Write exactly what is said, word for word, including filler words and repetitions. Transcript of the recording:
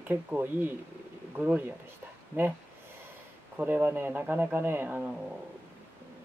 結構いいグロリアでしたね。これはね、なかなかね、あの。